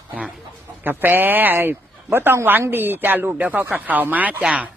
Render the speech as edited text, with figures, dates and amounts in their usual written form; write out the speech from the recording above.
จ้ะ กาแฟ เอ้ย บ่ต้องหวังดีจ้ะลูก เดี๋ยวเขาก็เข้ามาจ้ะ